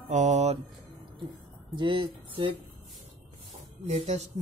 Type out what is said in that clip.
और ये सिर्फ लेटेस्ट।